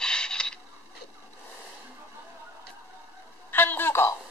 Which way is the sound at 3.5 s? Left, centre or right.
Left.